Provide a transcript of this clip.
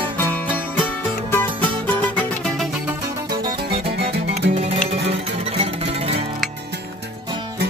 (no speech)